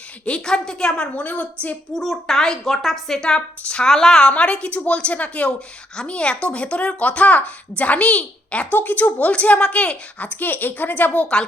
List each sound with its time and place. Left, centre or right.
0.3 s a woman's voice: centre
1.1 s a woman's voice: left
2.0 s a woman's voice: centre
3.2 s a woman's voice: centre
8.7 s a woman's voice: left